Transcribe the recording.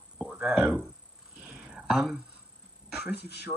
Although, I'm pretty sure.